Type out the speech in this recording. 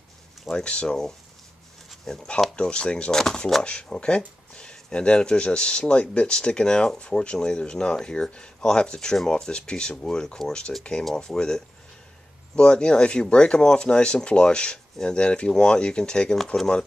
like so, and pop those things off flush, okay? And then if there's a slight bit sticking out, fortunately there's not here, I'll have to trim off this piece of wood, of course, that came off with it. But, you know, if you break them off nice and flush, and then if you want, you can take them and put them on a